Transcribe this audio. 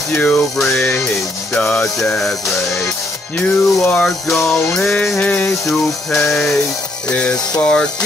You bring the death ray, you are going to pay. If Sparky.